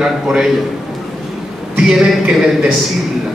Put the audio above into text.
Por ella. Tienen que bendecirla.